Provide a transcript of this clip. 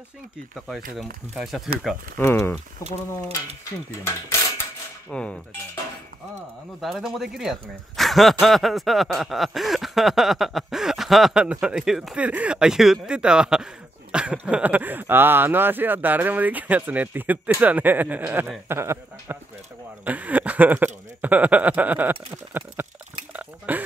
新規行った会社でも、会社というか、うん。ところの新規でも。うん。ああ、あの誰でもできるやつね。言ってたわ。ああ、あの足は誰でもできるやつねって言ってたね。言ってたね。